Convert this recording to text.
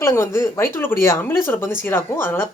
கிழங்கு வந்து வயிற்றுல கூடிய அமில சுரப்பு வந்து சீராக்கும். அதனால்.